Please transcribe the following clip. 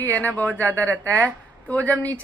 है ना बहुत ज़्यादा रहता है, तो वो जब नीचे।